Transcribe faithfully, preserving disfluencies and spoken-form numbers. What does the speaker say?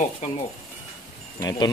มกต้นโมก ไหนต้น